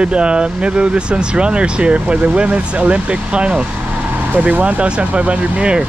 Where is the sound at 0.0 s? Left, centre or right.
Right.